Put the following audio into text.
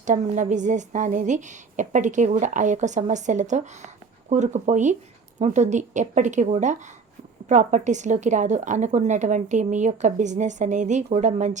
ఉన్న బిజినెస్ అనేది ఎప్పటికీ కూడా ఆ యొక్క సమస్యలతో కూరుకుపోయి ఉంటుంది. ఎప్పటికీ కూడా ప్రాపర్టీస్లోకి రాదు. అనుకున్నటువంటి మీ యొక్క బిజినెస్ అనేది కూడా మంచి.